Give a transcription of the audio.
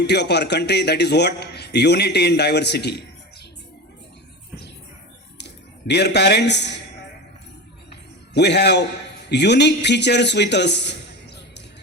Beauty of our country, that is what? Unity in diversity. Dear parents, we have unique features with us.